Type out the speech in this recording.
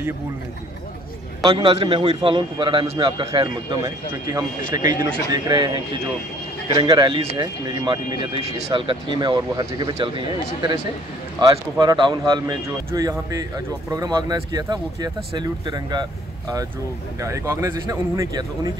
ये भूल नहीं की। नाज़रीन, मैं हूँ इरफान लोन, कुपवाड़ा टाइम्स में आपका खैर मकदम है। क्योंकि हम पिछले कई दिनों से देख रहे हैं कि जो तिरंगा रैलीज़ हैं, मेरी माटी मेरा देश इस साल का थीम है और वो हर जगह पे चल रही हैं। इसी तरह से आज कुपवाड़ा टाउन हॉल में जो यहाँ पे जो प्रोग्राम ऑर्गेनाइज़ किया था वो किया था सैल्यूट तिरंगा, जो एक ऑर्गेनाइजेशन है उन्होंने किया था। उन्हीं।